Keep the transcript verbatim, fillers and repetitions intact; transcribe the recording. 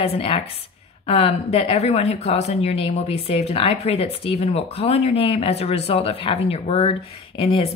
In Acts, um, that everyone who calls on your name will be saved. And I pray that Stephen will call on your name as a result of having your word in his